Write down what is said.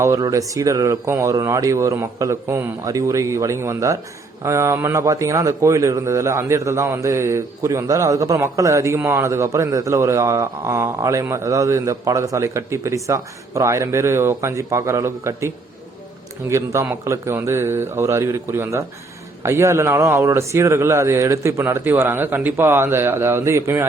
அவர்களுடைய சீடர்களுக்கும் அவர் நாடி வரும் மக்களுக்கும் அறிவுரை வழங்கி வந்தார். முன்ன பார்த்தீங்கன்னா அந்த கோயில் இருந்ததில் அந்த இடத்துல தான் வந்து கூறி வந்தார். அதுக்கப்புறம் மக்கள் அதிகமாக ஆனதுக்கப்புறம் இந்த இடத்துல ஒரு ஆலயம், அதாவது இந்த பாடசாலை கட்டி பெருசாக ஒரு 1000 பேர் உட்காஞ்சி பார்க்குற அளவுக்கு கட்டி இங்கிருந்து தான் மக்களுக்கு வந்து அவர் அறிவுரை கூறி வந்தார். ஐயா இல்லைனாலும் அவரோட சீடர்கள் அதை எடுத்து இப்போ நடத்தி வராங்க. கண்டிப்பாக அதை வந்து எப்பயுமே.